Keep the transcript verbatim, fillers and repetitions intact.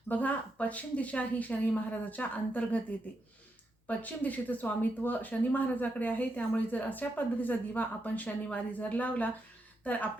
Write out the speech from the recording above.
बघा, पश्चिम दिशा ही शनी महाराजाच्या अंतर्गत येते. पश्चिम दिशेचं स्वामित्व शनी महाराजाकडे आहे. त्यामुळे जर अशा पद्धतीचा दिवा आपण शनिवारी जर लावला तर आप.